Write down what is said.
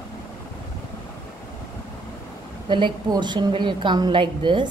The leg portion will come like this.